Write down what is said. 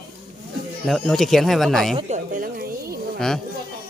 แล้วหนูจะเขียนให้วันไหน ก็จดไปแล้วไง ฮะ